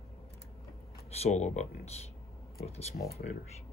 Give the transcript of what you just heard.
Solo buttons with the small faders.